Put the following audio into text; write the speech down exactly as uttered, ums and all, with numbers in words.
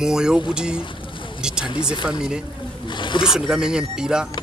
Moyo wokuti ndithandize family, kutinso ndikamenye mpira.